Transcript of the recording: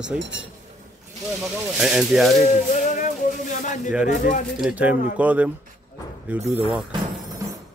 Site. And they are ready. They are ready. Anytime you call them, they will do the work.